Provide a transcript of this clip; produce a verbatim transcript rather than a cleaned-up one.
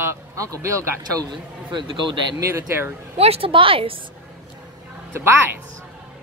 Uh, Uncle Bill got chosen for to go to that military. Where's Tobias? Tobias.